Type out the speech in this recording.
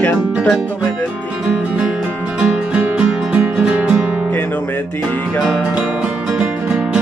Cantándome de ti, que no me diga.